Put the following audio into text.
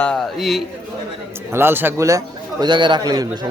লাল শাকগুলো ওই জায়গায় রাখলেই হলো।